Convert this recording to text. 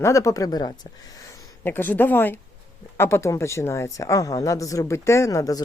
Надо поприбиратися. Я кажу: "Давай". А потім починається. Ага, треба зробити те, треба.